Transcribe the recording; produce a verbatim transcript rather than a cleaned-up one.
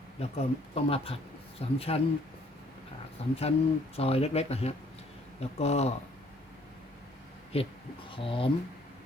แล้วก็ต้องมาผัดสามชั้น สามชั้นซอยเล็กๆนะฮะ แล้วก็ เห็ดหอม